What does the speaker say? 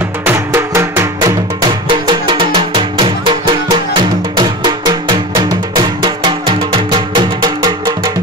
(no speech)